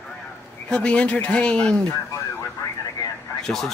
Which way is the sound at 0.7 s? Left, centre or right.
Centre.